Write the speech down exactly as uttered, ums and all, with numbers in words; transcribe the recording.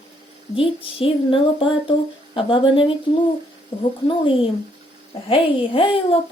Дід сів на лопату, а баба на мітлу, гукнули їм: "Гей, гей, лопата!"